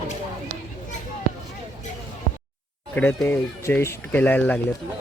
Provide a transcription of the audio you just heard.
इकडे ते चेस्ट केलायला लागलेत.